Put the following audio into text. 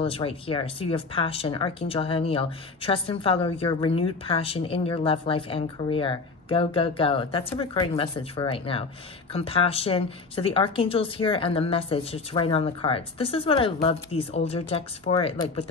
Is right here. So you have passion, Archangel Haniel. Trust and follow your renewed passion in your love life and career. Go, go, go. That's a recurring message for right now. Compassion. So the Archangel's here and the message, it's right on the cards. This is what I love these older decks for, like with the